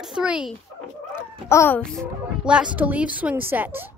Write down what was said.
3 of Last to Leave Swingset.